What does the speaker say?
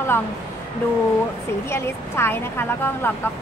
ลองดูสีที่อลิสใช้นะคะ แล้วก็ลองก๊อป